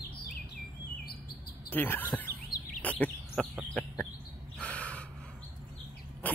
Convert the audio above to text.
Keep.